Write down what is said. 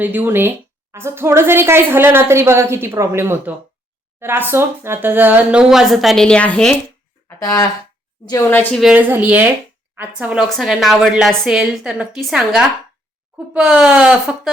देऊ नये. असं थोडं जरी काही झालं ना तरी बघा किती प्रॉब्लेम होतो. तर असो, आता 9 वाजत आलेले आहे, आता जेवणाची वेळ झाली आहे. आजचा व्लॉग सगळ्यांना आवडला असेल तर नक्की सांगा. खूप फक्त.